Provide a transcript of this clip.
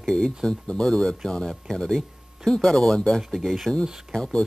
Decades since the murder of John F. Kennedy, two federal investigations, countless.